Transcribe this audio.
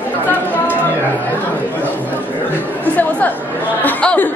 Who said what's up? Oh.